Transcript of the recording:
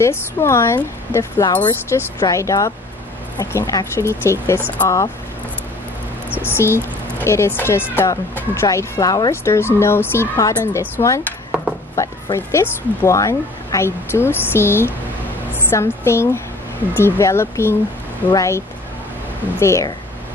This one, the flowers just dried up. I can actually take this off. So see, it is just dried flowers. There's no seed pod on this one. But for this one, I do see something developing right there.